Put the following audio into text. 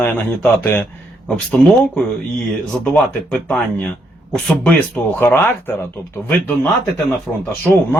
Нагнітати обстановку і задавати питання особистого характера, тобто ви донатите на фронт, а що в